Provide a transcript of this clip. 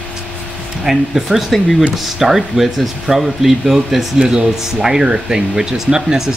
And the first thing we would start with is probably build this little slider thing, which is not necessarily